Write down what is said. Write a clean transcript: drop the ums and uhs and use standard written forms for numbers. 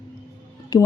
किंवा.